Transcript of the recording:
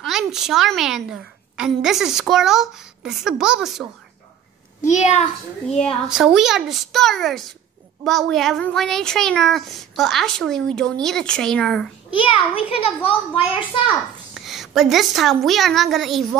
I'm Charmander, and this is Squirtle, this is Bulbasaur. Yeah. So we are the starters, but we haven't found any trainer. Well, actually, we don't need a trainer. Yeah, we can evolve by ourselves. But this time, we are not gonna evolve.